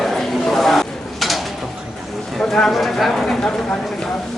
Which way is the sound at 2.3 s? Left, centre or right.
Centre.